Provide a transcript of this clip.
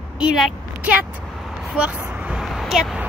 Il a 4 force 4.